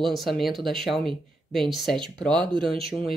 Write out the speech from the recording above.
Lançamento da Xiaomi Band 7 Pro durante um